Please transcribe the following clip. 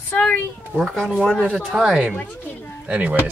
Sorry. Work on one at a time. Anyways.